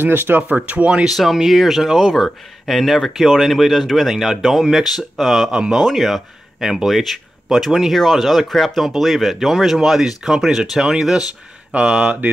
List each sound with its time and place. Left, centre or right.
0.0 s speech: right
0.7 s speech: right
1.0 s speech: centre
5.5 s speech: centre
5.8 s speech: centre
11.7 s speech: right